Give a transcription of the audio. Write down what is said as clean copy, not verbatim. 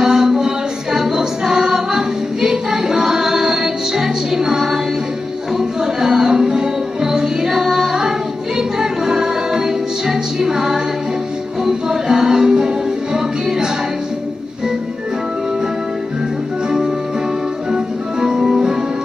Polska powstała. Witaj maj, trzeci maj, u Polaków błogi raj. Witaj maj, trzeci maj, u Polaków błogi raj.